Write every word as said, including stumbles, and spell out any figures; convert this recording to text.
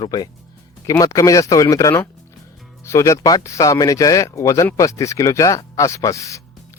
रुपये. किंमत कमी जास्त होईल मित्रांनो. सोजत पाट सहा महिन्याचे आहे, वजन पस्तीस किलोच्या आसपास.